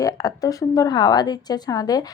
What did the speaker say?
এত সুন্দর হাওয়া দিচ্ছে ছাদে।